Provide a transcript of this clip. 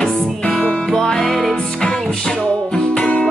See, but it's crucial.